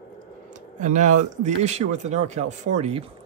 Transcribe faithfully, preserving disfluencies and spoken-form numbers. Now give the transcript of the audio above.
And now the issue with the NeuroCal forty